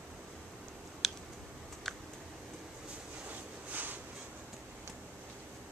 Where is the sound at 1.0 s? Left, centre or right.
Centre.